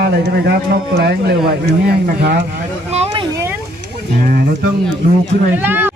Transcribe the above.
เลยใช่ไหมครับนกแร้งหรือว่าอีแห้งนะครับ มองไม่เห็น เราต้องดูขึ้นไป